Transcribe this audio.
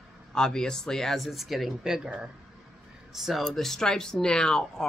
obviously, as it's getting bigger. So the stripes now